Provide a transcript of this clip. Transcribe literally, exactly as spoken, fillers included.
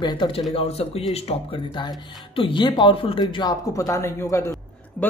बेहतर चलेगा और सबको ये स्टॉप कर देता है। तो ये पावरफुल ट्रिक जो आपको पता नहीं होगा दोस्तों। बस।